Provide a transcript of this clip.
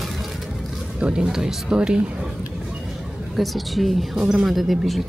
Tot din Toy Story. Găsiți și o grămadă de bijuterii.